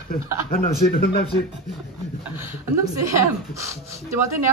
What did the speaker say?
An nam sit, an nam sit. An nam si em. Ti bawl te neu.